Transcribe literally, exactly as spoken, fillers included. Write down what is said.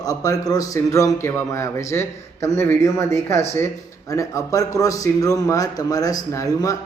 Upper cross syndrome કહેવામાં આવે છે. તમને વિડીયોમાં દેખાશે. અને અપર ક્રોસ સિન્ડ્રોમમાં તમારા સ્નાયુમાં.